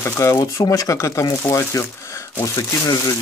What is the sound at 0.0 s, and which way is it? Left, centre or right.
Speech, left.